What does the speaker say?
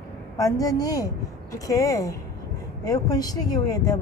완전히 이렇게 에어컨 실외기 위에.